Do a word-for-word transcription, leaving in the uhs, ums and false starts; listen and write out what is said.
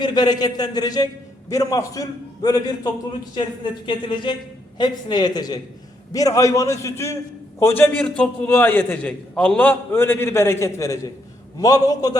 Bir bereketlendirecek, bir mahsul böyle bir topluluk içerisinde tüketilecek, hepsine yetecek. Bir hayvanın sütü koca bir topluluğa yetecek. Allah öyle bir bereket verecek. Mal o kadar.